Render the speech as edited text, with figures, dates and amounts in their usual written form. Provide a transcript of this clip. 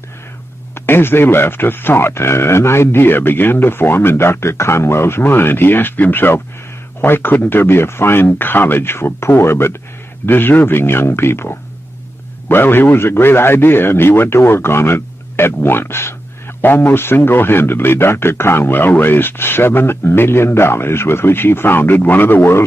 As they left, a thought, an idea began to form in Dr. Conwell's mind. He asked himself, why couldn't there be a fine college for poor but deserving young people? Well, here was a great idea, and he went to work on it at once. Almost single-handedly, Dr. Conwell raised $7 million with which he founded one of the world's